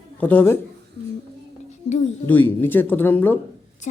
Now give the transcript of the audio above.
কত হবে? 2। 2। নিচে কত নামলো?